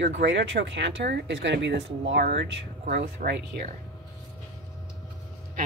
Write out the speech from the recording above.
Your greater trochanter is going to be this large growth right here. And